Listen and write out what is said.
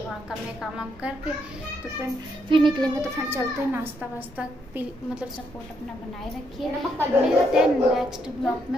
वहाँ का मैं काम वाम करके तो फ्रेंड फिर निकलेंगे। तो फ्रेंड चलते हैं, नाश्ता वास्ता मतलब सपोर्ट अपना बनाए रखिए। मिलते हैं नेक्स्ट ब्लॉग में।